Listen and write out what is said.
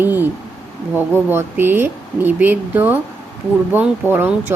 ভগবতে নিবেদ্য পূর্বং পরং।